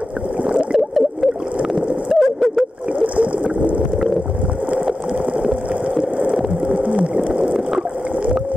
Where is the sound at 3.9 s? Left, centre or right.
Centre.